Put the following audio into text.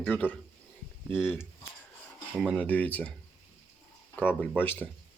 Комп'ютер. І у мене, дивіться, кабель, бачите?